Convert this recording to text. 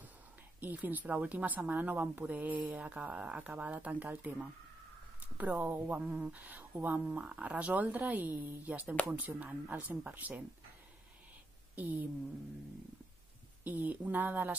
I fins l'última setmana no vam poder acabar de tancar el tema. Però ho vam resoldre i ja estem funcionant al 100%. I una de les